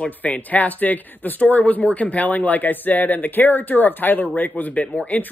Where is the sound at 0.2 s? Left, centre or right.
Left.